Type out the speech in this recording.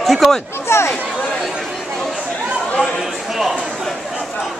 Keep going. Keep going.